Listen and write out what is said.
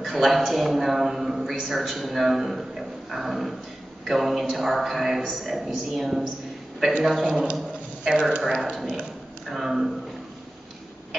Collecting them, researching them, going into archives at museums, but nothing ever grabbed me.